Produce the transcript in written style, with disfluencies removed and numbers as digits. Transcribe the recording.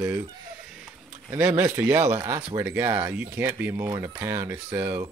And then Mr. Yellow, I swear to God, you can't be more than a pound or so.